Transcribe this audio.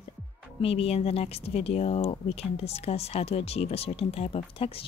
Maybe in the next video, we can discuss how to achieve a certain type of texture.